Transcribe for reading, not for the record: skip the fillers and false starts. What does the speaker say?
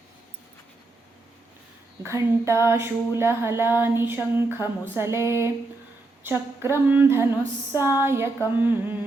ಘಂಟಾಶೂಲಹಲಾನಿ ಶಂಖಮುಸಲೆ ಚಕ್ರಂ ಧನುಸ್ಸಾಯಕಂ.